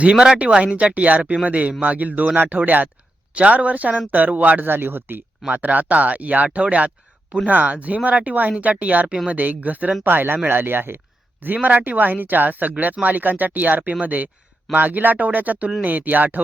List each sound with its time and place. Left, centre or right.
0.0 s a man's voice: centre; by 5.2 s right
5.5 s a man's voice: right